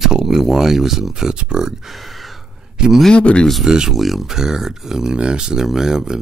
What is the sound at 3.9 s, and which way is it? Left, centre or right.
Speech, centre.